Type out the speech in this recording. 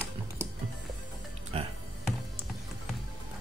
อ่ะ